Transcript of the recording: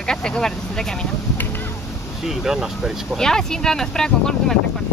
Kätekõverduste tegemine. Siin rannas päris kohe? Jaa, siin rannas praegu on 30 rekord.